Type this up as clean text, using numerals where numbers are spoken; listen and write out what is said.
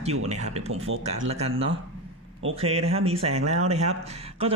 อยู่นะครับ เดี๋ยวผมโฟกัสแล้วกันเนาะ โอเคนะครับมีแสงแล้วนะครับก็จะ